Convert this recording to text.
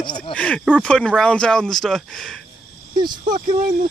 You were putting rounds out and stuff. He's fucking right in the